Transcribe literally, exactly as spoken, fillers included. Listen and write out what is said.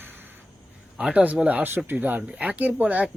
আঠাশ বলে আটষট্টি রান, একের পর এক।